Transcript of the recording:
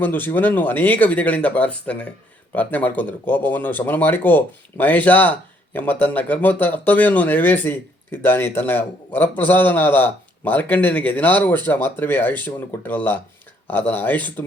ಬಂದು ಶಿವನನ್ನು ಅನೇಕ ವಿಧಗಳಿಂದ ಪ್ರಾರ್ಥಿಸ್ತಾನೆ, ಪ್ರಾರ್ಥನೆ ಮಾಡ್ಕೊಂಡ್ರು. ಕೋಪವನ್ನು ಶಮನ ಮಾಡಿಕೋ ಮಹೇಶ ಎಂಬ ತನ್ನ ಕರ್ತವ್ಯವನ್ನು ನೆರವೇರಿಸಿದ್ದಾನೆ. ತನ್ನ ವರಪ್ರಸಾದನಾದ ಮಾರ್ಕಂಡೇಯನಿಗೆ 16 ವರ್ಷ ಮಾತ್ರವೇ ಆಯುಷ್ಯವನ್ನು ಕೊಟ್ಟಿರಲ್ಲ. ಆತನ ಆಯುಷ್ಯ.